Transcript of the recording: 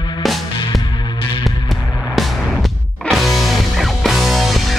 (no speech)